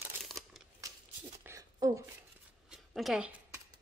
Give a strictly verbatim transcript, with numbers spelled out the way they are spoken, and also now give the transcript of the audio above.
Oh, okay.